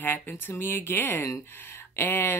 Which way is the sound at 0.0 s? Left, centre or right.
Left.